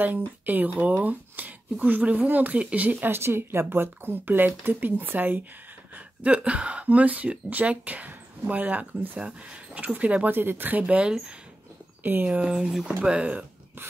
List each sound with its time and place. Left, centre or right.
0.0 s speech: right
3.1 s speech: right
5.9 s speech: right
10.3 s speech: right; by 11.3 s centre
12.0 s speech: right
12.4 s speech: centre